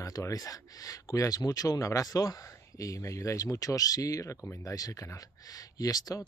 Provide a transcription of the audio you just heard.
Naturaleza. Cuidáis mucho, un abrazo y me ayudáis mucho si recomendáis el canal. Y esto.